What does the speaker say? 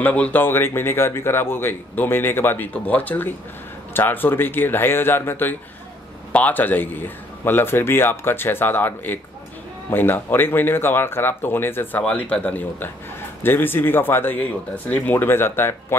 मैं बोलता हूँ अगर एक महीने के बाद भी ख़राब हो गई, 2 महीने के बाद भी, तो बहुत चल गई। 400 रुपये की 2500 में तो 5 आ जाएगी ये, मतलब फिर भी आपका 6 7 8 1 महीना, और एक महीने में ख़राब तो होने से सवाल ही पैदा नहीं होता है। JCB का फ़ायदा यही होता है, स्लीप मोड में जाता है।